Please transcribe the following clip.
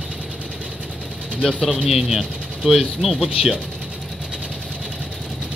Для сравнения. То есть, ну, вообще.